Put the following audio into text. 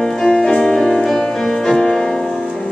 (no speech)